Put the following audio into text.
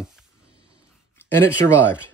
And it survived.